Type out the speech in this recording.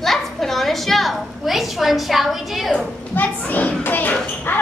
Let's put on a show. Which one shall we do? Let's see, wait, I